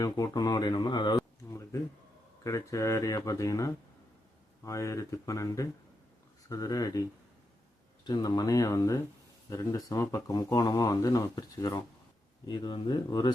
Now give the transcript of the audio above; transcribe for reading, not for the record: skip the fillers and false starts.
கூட்டணும் அப்படின்னோம்னா, அதாவது நம்மளுக்கு கிடைச்ச ஏரியா பார்த்தீங்கன்னா 1012 சதுர அடி. ஃபஸ்ட்டு இந்த மனையை வந்து ரெண்டு சமப்பக்க முக்கோணமாக வந்து நம்ம பிரிச்சுக்கிறோம். இது வந்து ஒரு